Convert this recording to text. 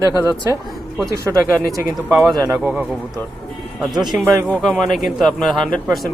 দেখা যাচ্ছে 2500 টাকার নিচে কিন্তু পাওয়া যায় না কোকা কবুতর। আর জসিম ভাই কোকা মানে কিন্তু আপনার 100%।